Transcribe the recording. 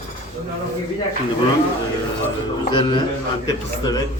Şimdi bunun üzerine Antep fıstığı ve